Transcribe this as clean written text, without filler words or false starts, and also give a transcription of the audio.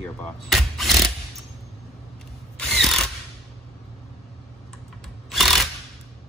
Gearbox.